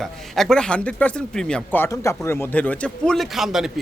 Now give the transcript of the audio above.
একবারে 100% premium cotton কাপড়ের মধ্যে রয়েছে, ফুল খানদানি।